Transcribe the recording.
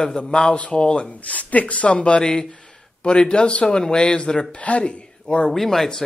Of the mouse hole and stick somebody, but he does so in ways that are petty, or we might say